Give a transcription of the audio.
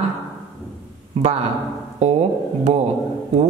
Ba, O, bo, U.